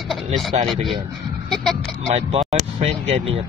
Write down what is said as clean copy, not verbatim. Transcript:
Let's start it again. My boyfriend gave me a